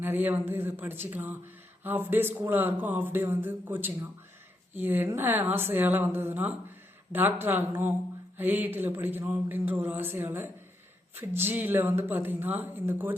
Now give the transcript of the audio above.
நிறைய வந்து இது படிச்சுக்கலாம். ஆஃப் டே ஸ்கூலாக இருக்கும், ஆஃப் டே வந்து கோச்சிங்காக. இது என்ன ஆசையால் வந்ததுன்னா, டாக்டர் ஆகணும், ஐஐடியில் படிக்கணும் அப்படின்ற ஒரு ஆசையால் ஃபிட்ஜியில் வந்து பார்த்திங்கன்னா இந்த கோச்சிங்.